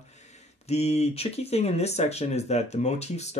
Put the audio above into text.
The tricky thing in this section is that the motif